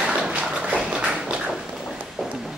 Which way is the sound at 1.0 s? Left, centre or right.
Centre.